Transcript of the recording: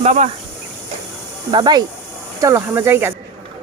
বাবা বাবাই চলো আমরা যাই।